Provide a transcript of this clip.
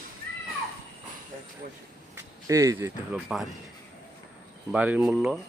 এই যে এটা হলো বাড়ি, বাড়ির মূল্য।